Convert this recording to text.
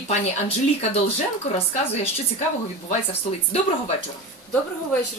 Пані Анжеліка Долженко розказує, що цікавого відбувається в столиці. Доброго вечора. Доброго вечора.